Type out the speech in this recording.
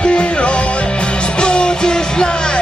Sport is life.